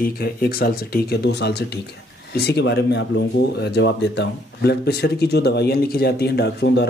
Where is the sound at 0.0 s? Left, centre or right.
Left.